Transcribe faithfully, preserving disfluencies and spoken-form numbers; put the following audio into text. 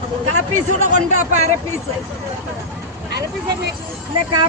കാ പീസ് കൂടെ കൊണ്ടോ. അപ്പൊ അര പീസ്, അര പീസ് ഇല്ല, കാ.